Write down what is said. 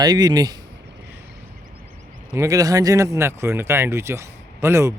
આવી નહીં. મેં કીધું સાંજે નથી નાખવું એને કાંઈ ડૂચો ભલે.